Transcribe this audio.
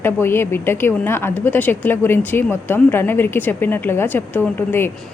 పుట్టబోయే బిడ్డకి ఉన్న అద్భుత శక్తుల గురించి మొత్తం రణవీర్కి చెప్పినట్లుగా చెప్తూ ఉంటుంది.